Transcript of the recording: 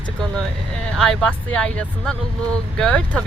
Onu Aybastı Yaylası'ndan Ulugöl. Tabii.